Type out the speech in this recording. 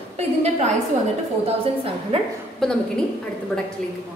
അപ്പോൾ ഇതിന്റെ പ്രൈസ് വന്നിട്ട് 4700. അപ്പോൾ നമുക്കിനി അടുത്ത പ്രൊഡക്റ്റിലേക്ക് പോകാം.